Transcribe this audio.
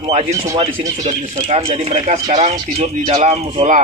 Muazin semua di sini sudah diselesaikan, jadi mereka sekarang tidur di dalam musola.